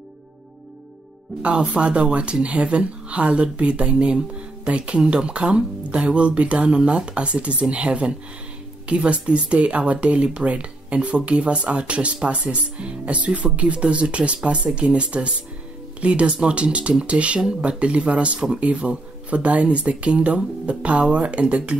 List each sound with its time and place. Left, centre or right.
1.4 s speech: right